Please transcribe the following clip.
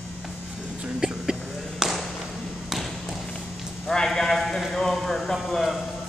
All right, guys, we're going to go over a couple of